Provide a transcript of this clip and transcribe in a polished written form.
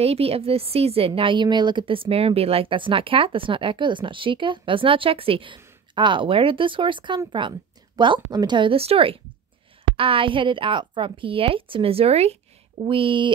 Baby of this season. Now you may look at this mare and be like, that's not Cat, that's not Echo, that's not Sheikah, that's not Chexie. Where did this horse come from? Well, let me tell you the story. I headed out from PA to Missouri. We